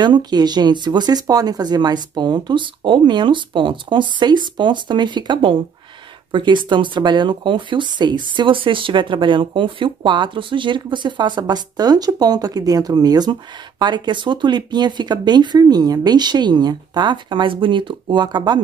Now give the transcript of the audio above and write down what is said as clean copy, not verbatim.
Lembrando que, gente, se vocês podem fazer mais pontos ou menos pontos, com 6 pontos também fica bom, porque estamos trabalhando com o fio 6. Se você estiver trabalhando com o fio 4, eu sugiro que você faça bastante ponto aqui dentro mesmo, para que a sua tulipinha fica bem firminha, bem cheinha, tá? Fica mais bonito o acabamento.